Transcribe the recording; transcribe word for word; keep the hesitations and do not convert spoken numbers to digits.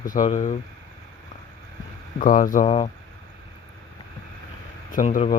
Sir, Gaza, Chandra.